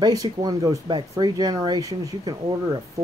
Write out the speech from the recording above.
Basic one goes back 3 generations. You can order a